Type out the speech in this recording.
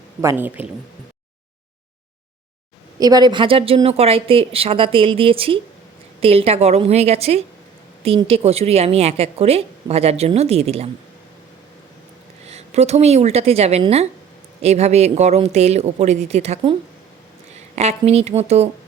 বানিয়ে ফেলুন। এবারে ভাজার জন্য কড়াইতে সাদা তেল দিয়েছি। তেলটা গরম হয়ে গেছে। তিনটে কচুরি আমি এক এক করে ভাজার জন্য দিয়ে দিলাম। প্রথমেই উল্টাতে যাবেন না, এভাবে গরম তেল ওপরে দিতে থাকুন। 1 মিনিট মতো।